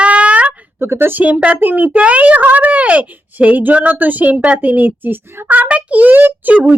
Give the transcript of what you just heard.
তোকে তো সিম্প্যাথি নিতেই হবে, সেই জন্য তুই সিম্প্যাথি নিচ্ছিস। আমরা কিচ্ছু।